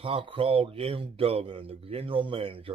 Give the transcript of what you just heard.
Picross Jim Duggan, the general manager.